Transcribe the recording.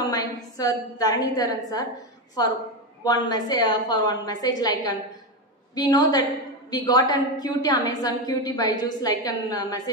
My sir Dharanidharan sir for one message like an we know that we got an QT Amazon, QT Byju's like an message.